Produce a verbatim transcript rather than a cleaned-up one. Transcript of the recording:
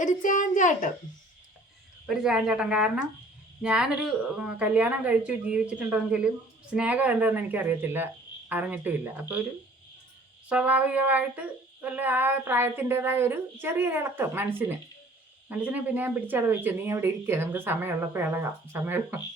ഒരു ചാഞ്ചാട്ടം. ഒരു ചാഞ്ചാട്ടം. കാരണം ഞാനൊരു ഉം, കല്യാണം കഴിച്ചു ജീവിച്ചിട്ടുണ്ടെങ്കിലും സ്നേഹം എന്താണെന്ന് എനിക്കറിയത്തില്ല, അറിഞ്ഞിട്ടുമില്ല. അപ്പോൾ ഒരു സ്വാഭാവികമായിട്ട് ഉള്ള ആ പ്രായത്തിന്റെതായ ഒരു ചെറിയൊരു ഇളക്കം മനസ്സിന് മനസ്സിനെ പിന്നെ ഞാൻ പിടിച്ചവിടെ വെച്ച്, നീ അവിടെ ഇരിക്കുക, നമുക്ക് സമയമുള്ളപ്പോൾ ഇളകാം, സമയം.